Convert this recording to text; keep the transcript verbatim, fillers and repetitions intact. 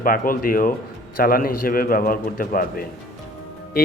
বাকল দিয়েও জ্বালানি হিসেবে ব্যবহার করতে পারবেন।